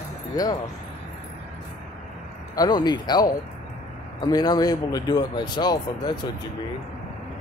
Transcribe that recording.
Yeah. I don't need help. I mean, I'm able to do it myself, if that's what you mean.